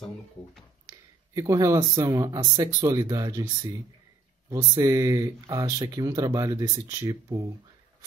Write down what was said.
No corpo. E com relação à sexualidade em si, você acha que um trabalho desse tipo